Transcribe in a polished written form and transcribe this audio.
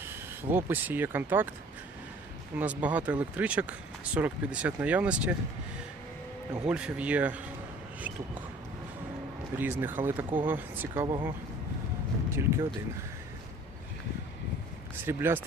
В описі є контакт. У нас багато електричок, 40-50 наявності. Гольфів є штук різних, але такого цікавого тільки один. Сріблястий.